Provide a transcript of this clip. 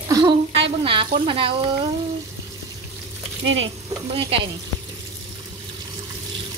เอาไอ้เบิ่งหน้าคนพะนะ เออ นี่นี่ เบิ่งไกลๆ นี่